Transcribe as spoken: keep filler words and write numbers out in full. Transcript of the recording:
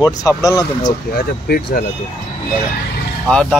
Boat सापडाल ना तुमचं. Okay, अच्छा, फिट झाला तो. बघा. हा.